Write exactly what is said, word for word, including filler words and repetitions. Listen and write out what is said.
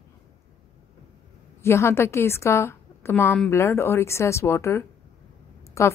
यहाँ तक कि इसका तमाम ब्लड और एक्सेस वाटर।